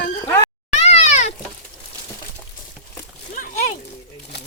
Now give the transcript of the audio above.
এই।